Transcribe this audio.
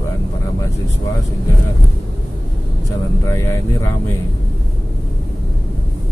Para mahasiswa sehingga jalan raya ini rame.